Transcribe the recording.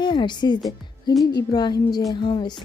Eğer siz de Halil İbrahim Ceyhan ve